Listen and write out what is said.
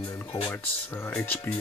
And Kowite's HP.